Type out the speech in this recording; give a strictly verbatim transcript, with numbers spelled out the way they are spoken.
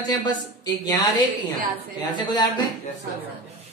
बस एक यहाँ और एक यहाँ, यहाँ से। यहाँ से गुजार दें।